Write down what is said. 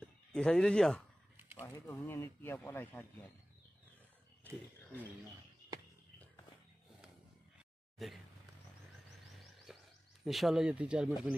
ये सही जी। هيڏو هيئن نڪتي آهي، پوءِ الائي ڇا جي آهي. ठीक। देखें, इंशाअल्लाह ये 3-4 मिनट में।